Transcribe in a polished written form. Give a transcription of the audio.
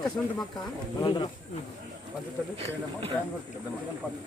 సొంత మక్క.